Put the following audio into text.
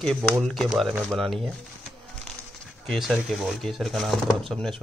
के बोल के बारे में बनानी है। केसर के बोल, केसर का नाम तो आप सबने सुना।